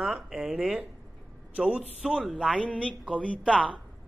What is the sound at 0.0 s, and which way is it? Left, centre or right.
A man's voice, centre.